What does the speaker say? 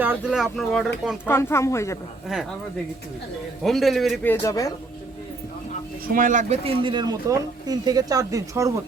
Charge দিলে আপনার order confirm. Confirm হয়ে যাবে। হ্যাঁ, হোম ডেলিভারি পেয়ে যাবেন। সময় লাগবে 3 দিনের মতন, 3 থেকে 4 দিন সর্বোচ্চ।